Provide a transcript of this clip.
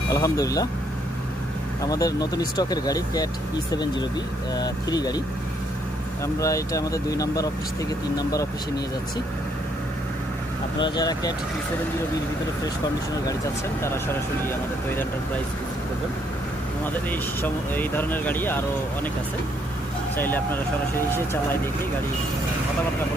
আলহামদুলিল্লাহ, আমাদের নতুন স্টকের গাড়ি cat E70B 3 গাড়ি। আমরা এটা আমাদের 2 নম্বর অফিস থেকে 3 নম্বর অফিসে নিয়ে যাচ্ছি। আপনারা যারা ক্যাট E70Bর ভিতরে ফ্রেশ কন্ডিশনের গাড়ি চাচ্ছেন, তারা সরাসরি আমাদের তৌহিদ এন্টারপ্রাইজ ভিজিট করবেন। আমাদের এই ধরনের গাড়ি আরও অনেক আছে, চাইলে আপনারা সরাসরি এসে চালায় দেখে গাড়ি কথাবার্তা বলে।